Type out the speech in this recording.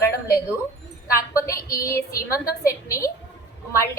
లేదు. కాకపోతే ఈ సీమంతం సెట్ని మల్టీ.